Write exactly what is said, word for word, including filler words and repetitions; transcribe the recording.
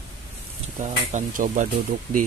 Kita akan coba duduk di